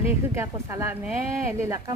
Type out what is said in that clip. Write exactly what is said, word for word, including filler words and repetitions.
Le คือ กาโกสาระแม่เลยละก็。